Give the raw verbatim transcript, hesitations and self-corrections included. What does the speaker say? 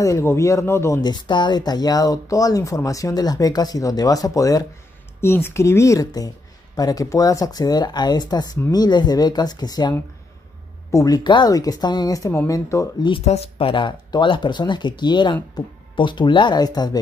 Del gobierno donde está detallado toda la información de las becas y donde vas a poder inscribirte para que puedas acceder a estas miles de becas que se han publicado y que están en este momento listas para todas las personas que quieran postular a estas becas.